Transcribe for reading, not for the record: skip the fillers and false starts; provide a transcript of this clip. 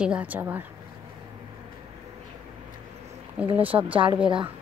গাছ আবার, এগুলো সব জারবেরা।